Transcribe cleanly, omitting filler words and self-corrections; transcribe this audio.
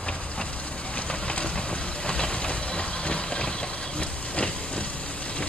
(no speech)